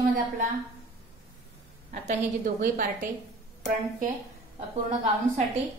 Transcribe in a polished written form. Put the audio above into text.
मध्ये आपला आता हे जे दोघंही पार्ट आहे फ्रंटचे पूर्ण गाऊनसाठी.